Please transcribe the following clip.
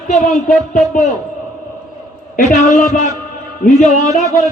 এবং কর্তব্য, এটা আল্লাহ পাক নিজে ওয়াদা করে।